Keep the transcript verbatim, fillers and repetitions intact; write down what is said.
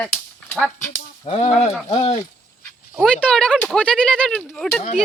ওই তো ওরকম খোঁচা দিলে তো ওটা দিয়ে।